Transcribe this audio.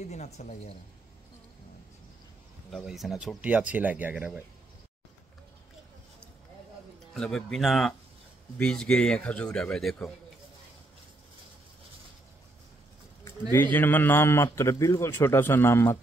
दिन अच्छा लग यार। मतलब भाई इसने छोटी अच्छी लग गया करे भाई। मतलब बिना बीज के ये खजूर है भाई, देखो बीज इनमें नाम मात्र, बिल्कुल छोटा सा नाम मात्र।